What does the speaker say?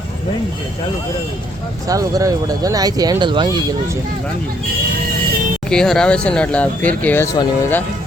બંધ છે, ચાલુ કરાવ્યું. ચાલુ કરાવવી પડે છે ને, અહીંથી હેન્ડલ ભાંગી ગયેલું છે. ભાંગી. કેહર આવે છે ને એટલે આ ફિરકી વેચવાની હોય કા?